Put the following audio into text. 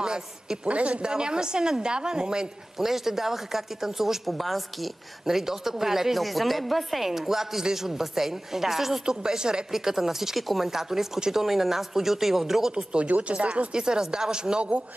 Не, и понеже даваха... Нямаше надаване. Момент, понеже те даваха как ти танцуваш по бански, нали, доста прилепнал по теб. От басейна. Когато излизаш от басейн. Да. И всъщност тук беше репликата на всички коментатори, включително и на нас студиото и в другото студио, че всъщност ти се раздаваш много.